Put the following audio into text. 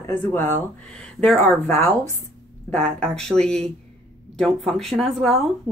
As well. There are valves that actually don't function as well.